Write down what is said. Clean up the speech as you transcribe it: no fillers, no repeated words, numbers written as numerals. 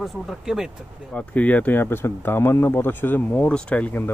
Suit रख के बेच सकते हैं। बात की जाए तो यहाँ पे इसमें दामन में बहुत अच्छे से मोर स्टाइल के अंदर।